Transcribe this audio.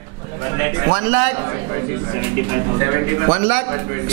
1 lakh 1 lakh.